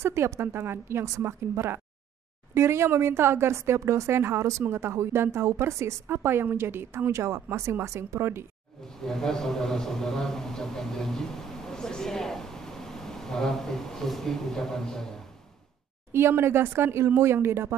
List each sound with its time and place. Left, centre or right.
0.0 s a woman's voice: right
8.8 s a man's voice: centre
16.1 s a woman's voice: right